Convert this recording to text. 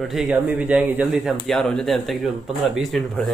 तो ठीक है, अम्मी भी जाएंगी, जल्दी से हम तैयार हो जाते हैं, तकरीबन 15-20 मिनट पड़े।